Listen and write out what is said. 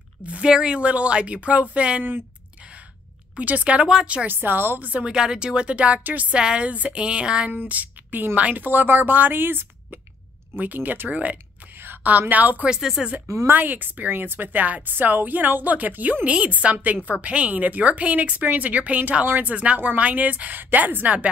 Very little ibuprofen. We just got to watch ourselves and we got to do what the doctor says and be mindful of our bodies. We can get through it. Now, of course, this is my experience with that. So, you know, look, if you need something for pain, if your pain experience and your pain tolerance is not where mine is, that is not bad.